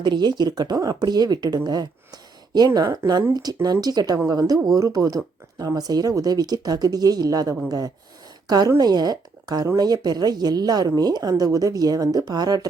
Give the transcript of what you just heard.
மாதிரியே இருக்கட்டும், அப்படியே விட்டுடுங்க. ஏன்னா நன்றி கெட்டவங்க வந்து ஒருபோதும் நாம் செய்கிற உதவிக்கு தகுதியே இல்லாதவங்க. கருணையை பெற எல்லாருமே அந்த உதவியை வந்து பாராட்டுற.